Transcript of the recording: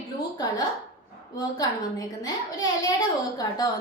Blue colour വർക്കാണ് വന്നേക്കുന്നത്. ഒരു ഇലയുടെ വർക്കാട്ടോ.